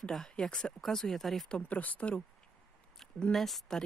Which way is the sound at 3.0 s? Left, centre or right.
Centre.